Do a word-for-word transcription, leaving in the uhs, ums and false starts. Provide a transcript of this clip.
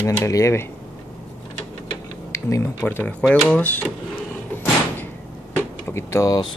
En relieve. Mismo puerto de juegos. Un poquito.